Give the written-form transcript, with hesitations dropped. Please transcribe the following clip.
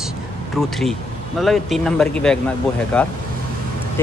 23, मतलब ये 3 नंबर की वैगनर वो है कार।